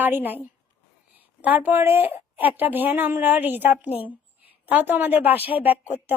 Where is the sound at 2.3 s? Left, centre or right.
Right.